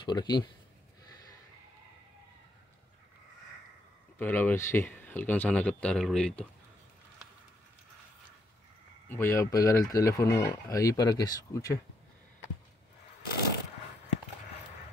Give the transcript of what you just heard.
Por aquí. Pero a ver si alcanzan a captar el ruidito. Voy a pegar el teléfono ahí para que se escuche.